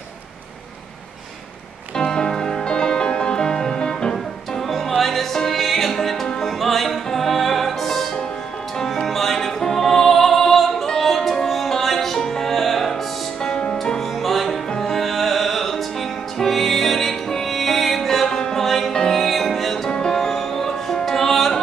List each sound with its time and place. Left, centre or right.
2.0 s music: centre
4.1 s music: centre
6.6 s opera: centre
8.7 s music: centre